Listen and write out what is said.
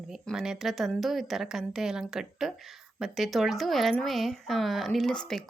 ಮನೆ ಹತ್ರ ತಂದು ಈ ಥರ ಕಂತೆ ಎಲ್ಲ ಕಟ್ಟು ಮತ್ತು ತೊಳೆದು ಎಲ್ಲನೂ ನಿಲ್ಲಿಸಬೇಕು.